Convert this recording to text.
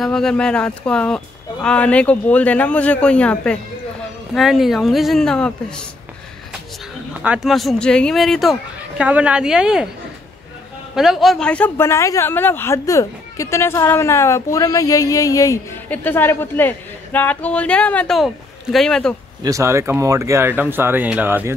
अब अगर मैं रात को आने को बोल देना मुझे कोई यहाँ पे, मैं नहीं जाऊँगी जिंदा वापस, आत्मा सूख जाएगी मेरी तो। क्या बना दिया ये मतलब। और भाई साहब बनाए जा, मतलब हद कितने सारा बनाया हुआ है पूरे में, यही यही यही इतने सारे पुतले। रात को बोल दिया ना मैं तो गई, मैं तो। ये सारे कमोड के आइटम सारे यहीं लगा दिए।